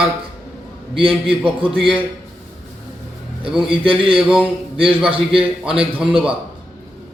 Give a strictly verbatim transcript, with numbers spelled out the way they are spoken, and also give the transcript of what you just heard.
বিএনপির পক্ষ থেকে এবং ইতালি এবং দেশবাসীকে অনেক ধন্যবাদ।